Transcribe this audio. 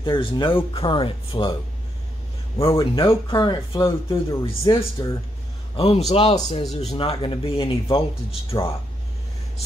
There's no current flow. Well, with no current flow through the resistor, Ohm's law says there's not going to be any voltage drop.